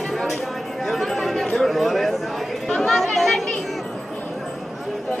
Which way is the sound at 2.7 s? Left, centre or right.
Centre.